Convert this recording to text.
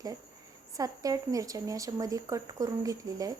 7 ते 8 मिरच्या मी अशा मध्ये कट करून घेतलेल्या आहेत.